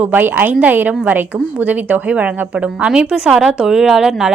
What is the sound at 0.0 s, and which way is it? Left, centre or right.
A woman's voice, right.